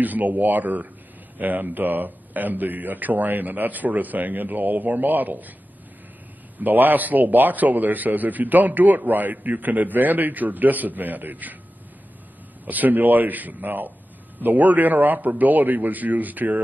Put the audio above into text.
And the water and the terrain and that sort of thing into all of our models. And the last little box over there says if you don't do it right, you can advantage or disadvantage a simulation. Now, the word interoperability was used here.